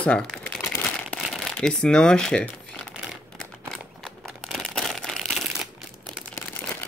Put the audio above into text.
Saco. Esse não é chefe.